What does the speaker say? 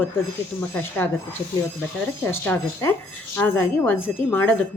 ಒತ್ತೋದಕ್ಕೆ ತುಂಬ ಕಷ್ಟ ಆಗುತ್ತೆ, ಚಕ್ಲಿ ಒತ್ತಬೇಕಾದ್ರೆ ಕಷ್ಟ ಆಗುತ್ತೆ. ಹಾಗಾಗಿ ಒಂದು ಸತಿ ಮಾಡೋದಕ್ಕೆ.